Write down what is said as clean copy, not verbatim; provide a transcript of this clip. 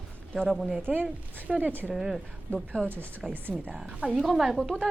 여러분에게 수면의 질을 높여줄 수가 있습니다. 이거 말고 또